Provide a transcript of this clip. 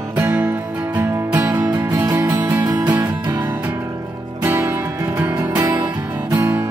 (no speech)